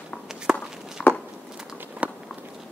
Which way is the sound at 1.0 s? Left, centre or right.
Left.